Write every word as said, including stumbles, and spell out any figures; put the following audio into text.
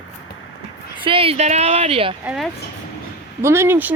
Şu ejderha var ya. Evet. Bunun içinde.